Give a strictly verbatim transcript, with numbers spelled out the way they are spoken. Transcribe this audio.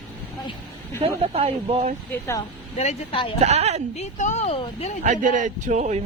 Saan ba tayo, boss? Dito. Diretso tayo. Saan? Dito. Diretso. Ay, diretso.